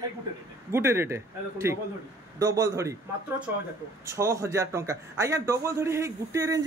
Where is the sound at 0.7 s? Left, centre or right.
Centre.